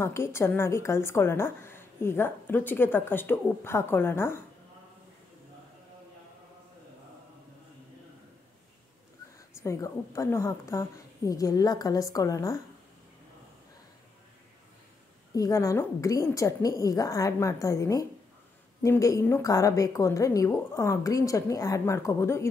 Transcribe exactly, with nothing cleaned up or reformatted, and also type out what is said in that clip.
ಹಾಕಿ ಚೆನ್ನಾಗಿ ಕಲಿಸ್ಕೊಳ್ಳೋಣ. ಈಗ ರುಚಿಗೆ ತಕ್ಕಷ್ಟು ಉಪ್ಪು ಹಾಕ್ಕೊಳ್ಳೋಣ. ಸೊ ಈಗ ಉಪ್ಪನ್ನು ಹಾಕ್ತಾ ಈಗೆಲ್ಲ ಕಲಸ್ಕೊಳ್ಳೋಣ. ಈಗ ನಾನು ಗ್ರೀನ್ ಚಟ್ನಿ ಈಗ ಆ್ಯಡ್ ಮಾಡ್ತಾಯಿದ್ದೀನಿ. ನಿಮಗೆ ಇನ್ನೂ ಖಾರ ಬೇಕು ಅಂದರೆ ನೀವು ಗ್ರೀನ್ ಚಟ್ನಿ ಆ್ಯಡ್ ಮಾಡ್ಕೋಬೋದು.